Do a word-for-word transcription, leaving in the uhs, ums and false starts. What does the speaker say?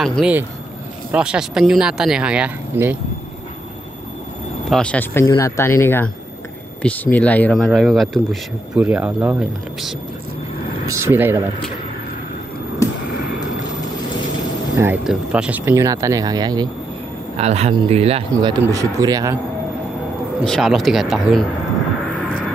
Kang, nih proses penyunatan ya Kang ya. Ini proses penyunatan ini Kang. Bismillahirrahmanirrahim. Tumbuh subur ya Allah ya. Bismillahirrahmanirrahim. Nah itu proses penyunatan ya Kang ya ini. Alhamdulillah semoga tumbuh subur ya Kang. Insya Allah tiga tahun.